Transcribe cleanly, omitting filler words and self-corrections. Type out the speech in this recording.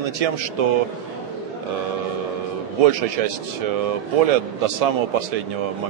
Тем, что большая часть поля до самого последнего момента.